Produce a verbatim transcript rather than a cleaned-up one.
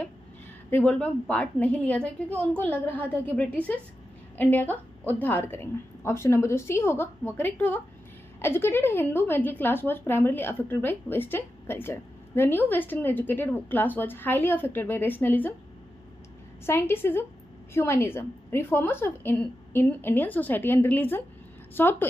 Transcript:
Revolt में part नहीं लिया था क्योंकि उनको लग रहा था कि ब्रिटिशर्स इंडिया का उद्धार करेंगे। ऑप्शन नंबर जो सी होगा वो करेक्ट होगा। Educated Hindu middle class was primarily affected by western culture. The new western educated class was highly affected by rationalism, scientificism, humanism. Reformers of in, in Indian society and religion sought to